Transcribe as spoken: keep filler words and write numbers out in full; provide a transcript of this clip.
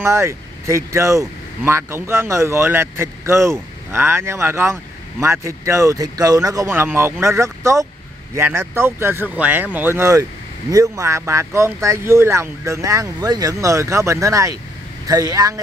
Ơi, thịt trừu mà cũng có người gọi là thịt cừu à, nhưng mà con mà thịt trừu, thịt cừu nó cũng là một, nó rất tốt và nó tốt cho sức khỏe mọi người. Nhưng mà bà con ta vui lòng đừng ăn với những người có bệnh thế này thì ăn.